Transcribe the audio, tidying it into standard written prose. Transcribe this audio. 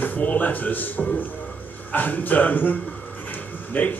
Four letters. And Nick,